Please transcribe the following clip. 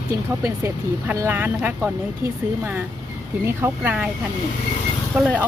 จริงเขาเป็นเศรษฐีพันล้านนะคะ ก่อนนี้ที่ซื้อมา ทีนี้เขากลายค่ะนี่ ก็เลยเอา